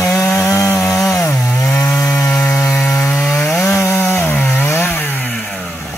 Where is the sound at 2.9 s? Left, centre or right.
Left.